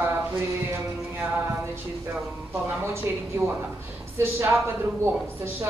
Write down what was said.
Значит, полномочия регионов. В США по-другому. В США